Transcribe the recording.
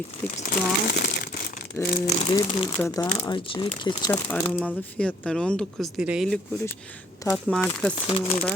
Tek soğan ve burada da acı ketçap aromalı, fiyatları 19 lira 50 kuruş. Tat markasının da.